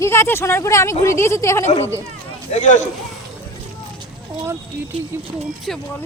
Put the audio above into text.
ঠিক আছে, সোনারপুরে আমি ঘুরিয়ে দিয়েছি, তুই এখানে ঘুরিয়ে দে। এগিয়ে আসুন। আমার পিঠে কি ফুটছে বল।